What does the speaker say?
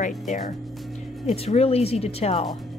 Right there. It's real easy to tell.